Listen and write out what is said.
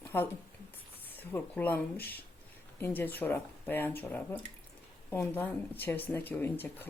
Sıfır kullanılmış ince çorap, bayan çorabı. Ondan içerisindeki o ince kıl.